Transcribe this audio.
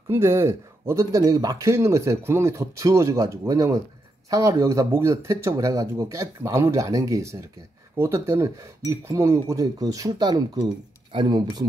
근데 어떤 때는 여기 막혀 있는 거 있어요. 구멍이 더 지워져 가지고. 왜냐면 상하로 여기서 목에서 태첩을 해가지고 깨끗 마무리 안 한 게 있어요. 이렇게. 어떨 때는 이 구멍이 그 술 따는 그 아니면 무슨.